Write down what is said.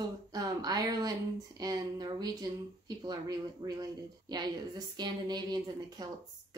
Ireland and Norwegian people are related. Yeah, the Scandinavians and the Celts.